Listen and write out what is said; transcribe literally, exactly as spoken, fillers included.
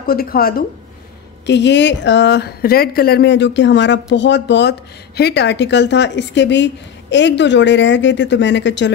आपको दिखा दूं कि ये रेड कलर में है जो कि हमारा बहुत बहुत हिट आर्टिकल था। इसके भी एक दो जोड़े रह गए थे तो मैंने कहा चलो।